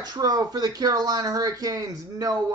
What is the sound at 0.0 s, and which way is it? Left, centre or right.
Speech, right.